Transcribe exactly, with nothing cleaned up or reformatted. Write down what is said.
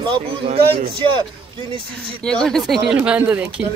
La abundancia que necesitamos. Ya cuando estoy filmando de aquí.